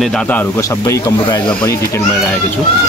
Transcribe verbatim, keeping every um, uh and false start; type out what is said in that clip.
दाताहरूको सबै कम्प्युटराइजमा पनि डिटेल मैले राखेको छु।